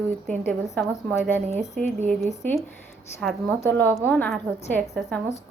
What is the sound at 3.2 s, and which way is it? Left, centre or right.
A woman's voice, centre.